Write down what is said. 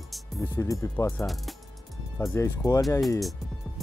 Luiz Felipe possa fazer a escolha e